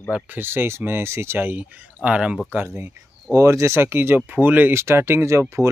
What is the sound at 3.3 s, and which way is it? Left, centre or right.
Speech, right.